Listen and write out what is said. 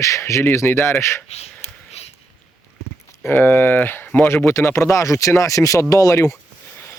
Желізний дереш. Може бути на продажу. Ціна 700 доларів.